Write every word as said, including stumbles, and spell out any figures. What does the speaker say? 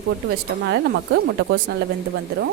போட்டு வச்சிட்டோம்னாலே நமக்கு முட்டைக்கோஸ் நல்லா வெந்து வந்துடும்.